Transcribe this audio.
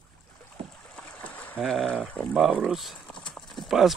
Ο μαύρος που πας.